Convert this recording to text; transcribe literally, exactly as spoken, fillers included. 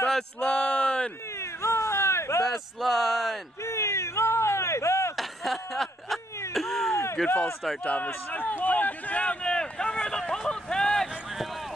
Best line! Best line! Good false start, Thomas. Nice pull, get down there! Cover the pull tag!